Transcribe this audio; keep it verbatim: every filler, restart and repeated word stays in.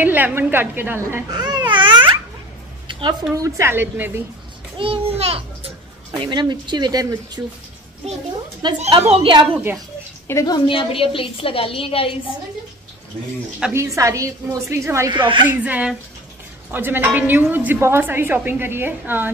Lemon काट के डालना है और फ्रूट सैलेड में भी। और ये मेरा मिर्ची बेटा है, मिर्चू। बस अब हो गया, अब हो गया। ये देखो हमने यहाँ बढ़िया प्लेट्स लगा ली हैं गाइस। अभी सारी मोस्टली जो हमारी क्रॉकरीज हैं और जो मैंने अभी न्यू बहुत सारी शॉपिंग करी है।